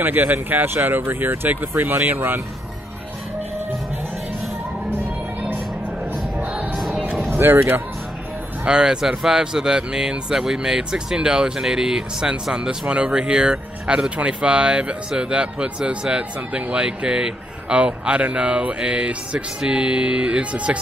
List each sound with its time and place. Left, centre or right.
0.0 s speech: right
6.7 s music: centre
7.2 s speech: right
8.6 s speech: centre